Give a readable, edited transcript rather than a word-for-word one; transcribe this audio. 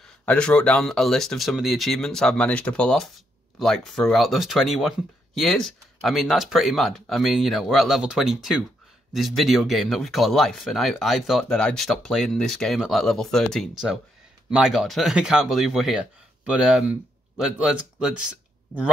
I just wrote down a list of some of the achievements I've managed to pull off, like, throughout those 21 years. I mean, that's pretty mad. I mean, you know, we're at level 22, this video game that we call life, and I thought that I'd stop playing this game at, like, level 13, so, my God, I can't believe we're here. But let's